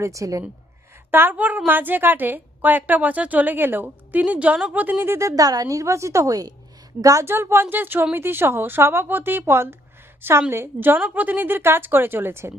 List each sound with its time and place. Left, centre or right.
0.0 s a woman's voice: right
1.1 s a woman's voice: right
5.3 s a woman's voice: right
7.3 s a woman's voice: right